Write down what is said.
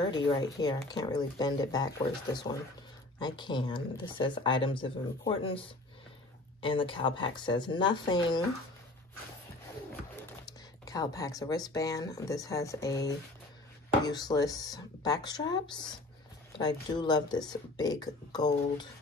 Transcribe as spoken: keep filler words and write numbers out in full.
Dirty right here. I can't really bend it backwards. This one I can. This says items of importance, and the Calpak says nothing. Calpak's a wristband. This has a useless back straps, but I do love this big gold.